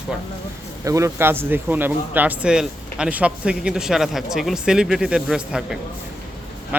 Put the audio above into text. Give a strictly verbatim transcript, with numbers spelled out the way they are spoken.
করা। এগুলোর কাজ দেখুন এবং টার্সেল মানে সব থেকে কিন্তু সেরা থাকছে। এগুলো সেলিব্রিটিদের ড্রেস থাকবে। মানে।